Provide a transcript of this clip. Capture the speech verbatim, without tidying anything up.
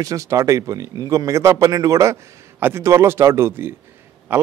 Start అయిపోయినాయి. ఇంకో మిగతా పన్నెండు కూడా అతి త్వరలో స్టార్ట్ అవుతాయి.